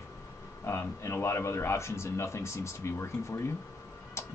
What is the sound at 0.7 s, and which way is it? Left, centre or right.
Speech, left.